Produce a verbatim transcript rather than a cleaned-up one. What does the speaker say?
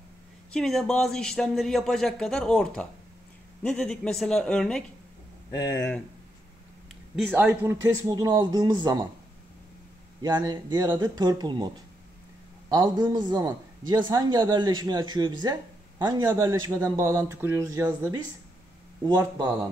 Kimi de bazı işlemleri yapacak kadar orta. Ne dedik mesela örnek? Ee, biz iPhone'u test moduna aldığımız zaman, yani diğer adı Purple mod. Aldığımız zaman cihaz hangi haberleşmeyi açıyor bize? Hangi haberleşmeden bağlantı kuruyoruz cihazda biz? UART bağlantı.